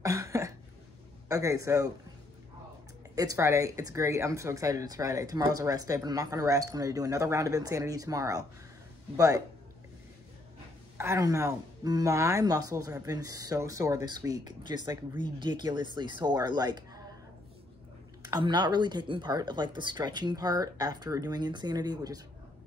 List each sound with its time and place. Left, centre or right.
0.0 s cough: centre
1.3 s speech: centre
3.2 s speech: centre
11.0 s speech: centre
18.3 s speech: centre